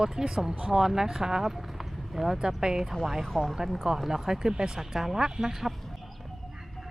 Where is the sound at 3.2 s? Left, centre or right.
Centre.